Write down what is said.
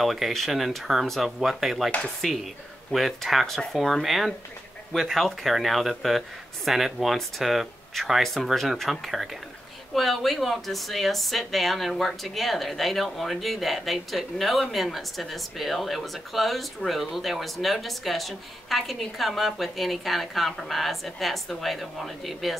Delegation in terms of what they'd like to see with tax reform and with health care now that the Senate wants to try some version of Trumpcare again? Well, we want to see us sit down and work together. They don't want to do that. They took no amendments to this bill. It was a closed rule. There was no discussion. How can you come up with any kind of compromise if that's the way they want to do business?